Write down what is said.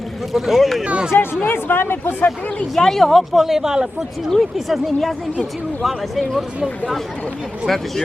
Це ж ми з вами посадили, я його поливала. Поцілуйтеся з ним, я з ним і цілувалася, я його розмовляла. Знаєте,